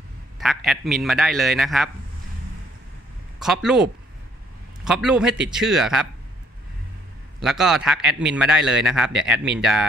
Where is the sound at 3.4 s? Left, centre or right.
Centre.